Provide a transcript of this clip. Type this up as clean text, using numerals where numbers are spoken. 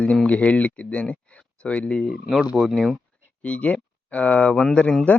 ನಿಮಗೆ ಹೇಳಲಿಕ್ಕಿದ್ದೇನೆ. ಸೊ ಇಲ್ಲಿ ನೋಡ್ಬೋದು ನೀವು, ಹೀಗೆ 1ರಿಂದ.